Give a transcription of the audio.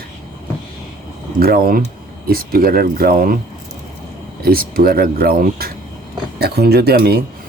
Ground, স্পিকারের ground, স্পিকারের ground. এখন যদি আমি